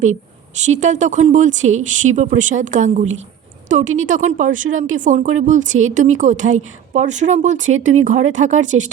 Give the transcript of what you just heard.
শীতল তখন বলছে, শিবপ্রসাদ গাঙ্গুলি। তটিনী তখন পরশুরামকে ফোন করে বলছে, তুমি কোথায়? পরশুরাম বলছে, তুমি ঘরে থাকার চেষ্টা।